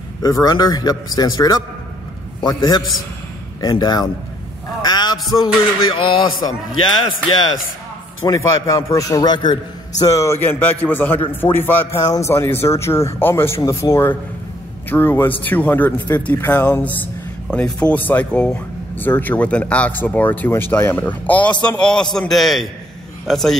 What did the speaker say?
Over, under, yep, stand straight up, lock the hips, and down. Absolutely awesome. Yes, yes. 25 pound personal record. So again, Becky was 145 pounds on a Zercher, almost from the floor. Drew was 250 pounds on a full cycle Zercher with an axle bar, 2-inch diameter. Awesome, awesome day. That's how you